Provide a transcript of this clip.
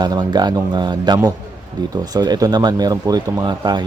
Naman gaanong damo dito. So ito naman, meron po rito mga tahi.